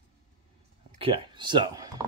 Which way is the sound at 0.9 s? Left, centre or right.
Right.